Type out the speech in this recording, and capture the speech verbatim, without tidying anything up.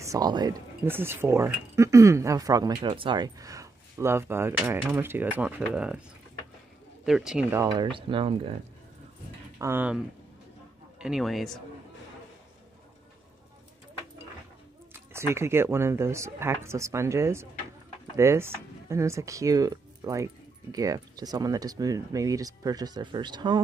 Solid. This is four. I have a frog in my throat, sorry. Love bug. All right, how much do you guys want for this? thirteen dollars. No, I'm good. Um, anyways. So you could get one of those packs of sponges. This, and it's a cute, like, gift to someone that just moved, maybe just purchased their first home.